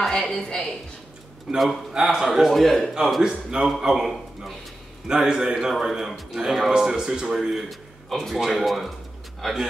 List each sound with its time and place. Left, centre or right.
0.0 s a woman's voice: centre
1.6 s a man's voice: centre
2.0 s a man's voice: centre
3.2 s a man's voice: centre
3.9 s a man's voice: centre